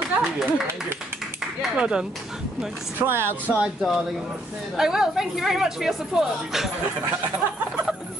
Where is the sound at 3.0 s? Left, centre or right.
Right.